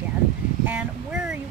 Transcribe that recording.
Again, and where are you